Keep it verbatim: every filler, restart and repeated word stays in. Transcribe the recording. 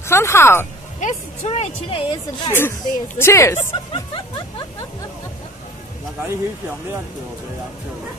很好。 It's three, it's like this. Cheers. 那共你翕相，你啊做袂人做。